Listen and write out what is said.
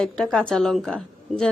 একটা কাঁচা লঙ্কা। যেন।